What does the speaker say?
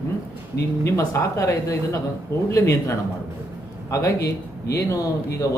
ನಿಮ್ಮ ಸಹಕಾರ ಇದ್ದರೆ ಇದನ್ನು ಕೂಡಲೇ ನಿಯಂತ್ರಣ ಮಾಡ್ಬೋದು. ಹಾಗಾಗಿ ಏನು ಈಗ.